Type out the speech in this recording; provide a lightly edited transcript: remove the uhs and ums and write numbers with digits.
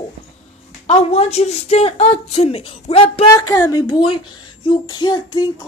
I want you to stand up to me. Right back at me, boy. You can't think.